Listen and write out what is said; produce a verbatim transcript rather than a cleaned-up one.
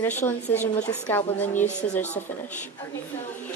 Initial incision with a scalpel and then use scissors to finish.